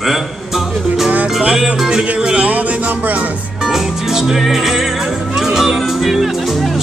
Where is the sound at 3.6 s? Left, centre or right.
Centre.